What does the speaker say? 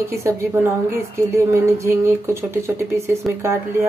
की सब्जी बनाऊंगी। इसके लिए मैंने झींगे को छोटे छोटे पीसेस में काट लिया।